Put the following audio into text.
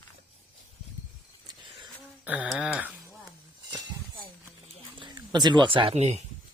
มันสิลวกสาดนี่